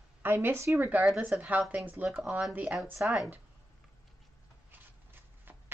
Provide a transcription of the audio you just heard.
I miss you regardless of how things look on the outside.